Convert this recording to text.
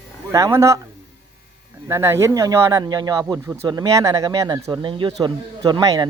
ต่างมันเถอะ นั่นน่ะเห็นยอๆนั่นยอๆพุ่นพุ่นส่วนแม่นอันนั้นก็แม่นนั่นส่วนหนึ่งอยู่ส่วนไม้นั่น